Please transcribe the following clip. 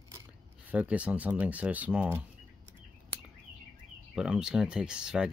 Focus on something so small. But I'm just going to take